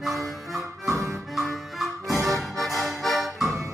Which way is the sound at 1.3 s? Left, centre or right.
Centre.